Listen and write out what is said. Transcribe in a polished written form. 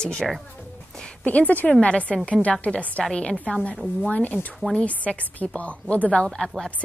Seizure. The Institute of Medicine conducted a study and found that 1 in 26 people will develop epilepsy.